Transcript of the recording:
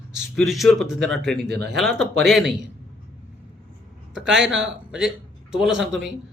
Spiritual पद्धतीनं training देणं, ह्याला आता पर्याय नाही आहे. तर काय ना, म्हणजे तुम्हाला सांगतो मी.